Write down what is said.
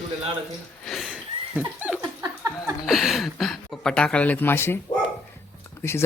पप्पा टाकायला लागलेत मासे कशी.